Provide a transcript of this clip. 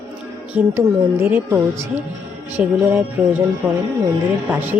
কিন্তু মন্দিরে পৌঁছে সেগুলোর আর প্রয়োজন পড়েনি, মন্দিরের পাশেই।